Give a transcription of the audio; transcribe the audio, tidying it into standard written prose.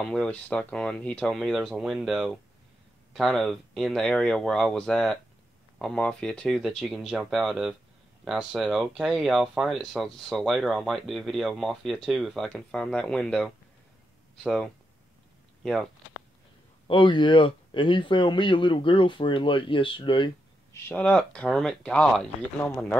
I'm literally stuck on. He told me there's a window kind of in the area where I was at on Mafia 2 that you can jump out of. And I said, okay, I'll find it. So later I might do a video of Mafia 2 if I can find that window. So, yeah. Oh yeah, and he found me a little girlfriend late yesterday. Shut up, Kermit. God, you're getting on my nerves.